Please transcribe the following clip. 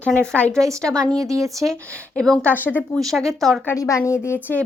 এখানে ফ্রাইড রাইসটা বানিয়ে দিয়েছে এবং তার সাথে পুঁই শাকের তরকারি বানিয়ে দিয়েছে।